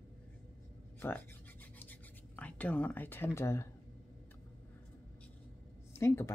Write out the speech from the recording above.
But I don't. I tend to think about